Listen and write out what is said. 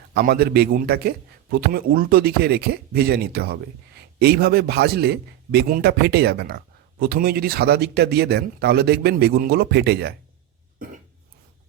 আমাদের বেগুনটাকে প্রথমে উল্টো দিকে রেখে ভেজে নিতে হবে। এইভাবে ভাজলে বেগুনটা ফেটে যাবে না। প্রথমে যদি সাদা দিকটা দিয়ে দেন তাহলে দেখবেন বেগুনগুলো ফেটে যায়।